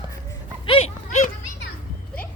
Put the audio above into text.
Eh, eh.